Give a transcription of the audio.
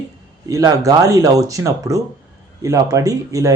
ఇలా గాలి ఇలా వచ్చినప్పుడు ఇలా పడి ఇలా.